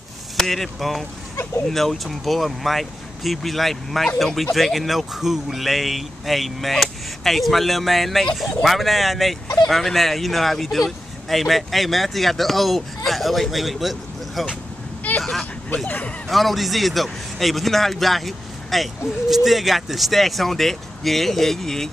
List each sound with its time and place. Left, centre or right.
0.4 s speech: centre
15.1 s vehicle: left
16.3 s speech: centre